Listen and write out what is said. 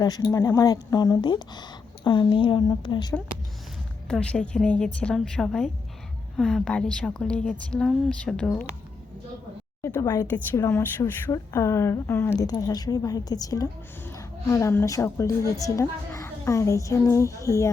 মানে আমার এক ননদের মেয়ের অন্নপ্রাশন। তো সেইখানে গেছিলাম সবাই, বাড়ির সকলেই গেছিলাম। শুধু তো বাড়িতে ছিল আমার শ্বশুর আর আমার দিদা শাশুড়ি বাড়িতে ছিল, আর আমরা সকলেই গেছিলাম। আর এখানে হিয়া।